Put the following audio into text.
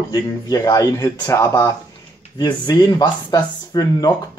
irgendwie reinhitte, aber wir sehen, was das für ein Knockback.